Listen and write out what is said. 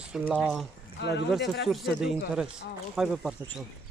La diverse surse de interes. Hai pe partea cealaltă.